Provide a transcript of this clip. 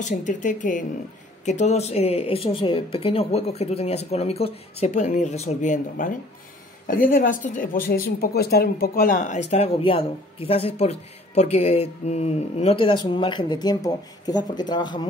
Sentirte que todos esos pequeños huecos que tú tenías económicos se pueden ir resolviendo, ¿vale? El 10 de bastos, pues es un poco estar un poco a estar agobiado. Quizás es porque no te das un margen de tiempo, quizás porque trabajas.